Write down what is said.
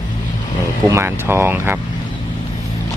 นี่กุมารทองครับ